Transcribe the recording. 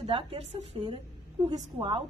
Da terça-feira, com risco alto.